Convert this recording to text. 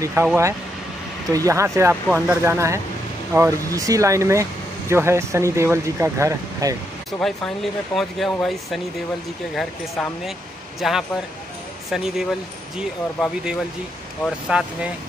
लिखा हुआ है। तो यहाँ से आपको अंदर जाना है और इसी लाइन में जो है सनी देओल जी का घर है। तो भाई फाइनली मैं पहुँच गया हूँ भाई सनी देओल जी के घर के सामने, जहाँ पर सनी देओल जी और बॉबी देओल जी और साथ में।